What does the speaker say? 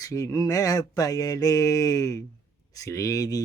சின்ன பயலே செய்தி.